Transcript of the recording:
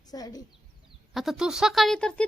साडी. आता तू सकाळी तर ती.